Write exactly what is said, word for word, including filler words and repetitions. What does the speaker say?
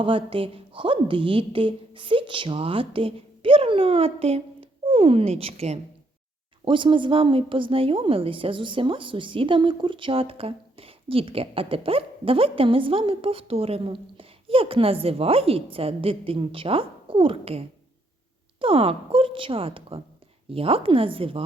Ходити, сичати, пірнати. Умнички. Ось ми з вами й познайомилися з усіма сусідами курчатка. Дітки, а тепер давайте ми з вами повторимо. Як називається дитинча курки? Так, курчатко. Як називається?